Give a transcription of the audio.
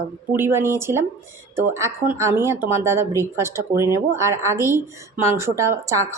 পুরি বানিয়েছিলাম। তো এখন আমি আর তোমার দাদা ব্রেকফাস্টটা করে নেব। আর আগেই মাংসটা চা।